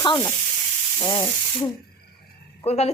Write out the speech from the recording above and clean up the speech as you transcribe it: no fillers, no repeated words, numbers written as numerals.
খাও না। হ্যাঁ, কোনখানে?